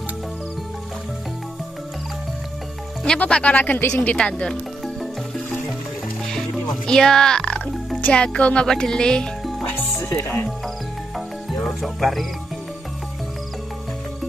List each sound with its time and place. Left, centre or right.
3.2 s speech: centre
4.2 s music: centre
4.8 s music: centre
10.2 s speech: left
11.1 s music: centre